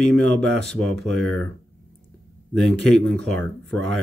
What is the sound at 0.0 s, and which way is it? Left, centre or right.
Speech, centre.